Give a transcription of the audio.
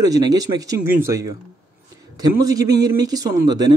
Sürecine geçmek için gün sayıyor. Temmuz 2022 sonunda deneme